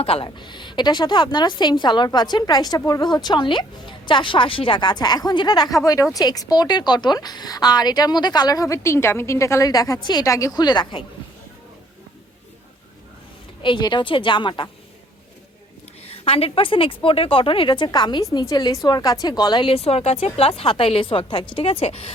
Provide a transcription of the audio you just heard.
Colour. এটার সাথে আপনারা সেম সালোয়ার পাচ্ছেন। প্রাইসটা পড়বে হচ্ছে অনলি 480 টাকা। আচ্ছা, এখন যেটা দেখাবো এটা হচ্ছে এক্সপোর্টের কটন, আর এটার মধ্যে কালার হবে তিনটা। আমি তিনটা কালারই দেখাচ্ছি, এটা আগে খুলে দেখাই। এই যে এটা হচ্ছে জামাটা, 100% এক্সপোর্টের কটন। এটা হচ্ছে কামিজ, নিচে লেস ওয়ার্ক আছে, গলায় লেস ওয়ার্ক আছে, প্লাস হাতায় লেস ওয়ার্ক থাকছে, ঠিক আছে।